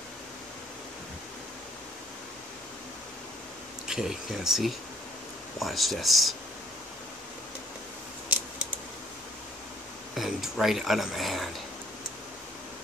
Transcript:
Okay, can you see? Watch this. And right out of my hand.